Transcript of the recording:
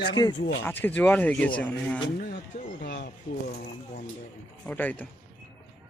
আজকে জোয়ার হয়ে গেছে মনে হয়। জন্যই হচ্ছে ওটা বন্ধ এখন। ওটাই তো।